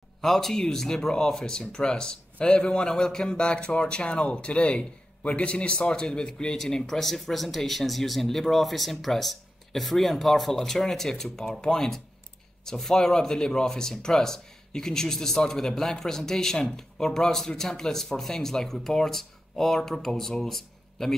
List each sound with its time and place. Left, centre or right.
0.2 s a man's voice: centre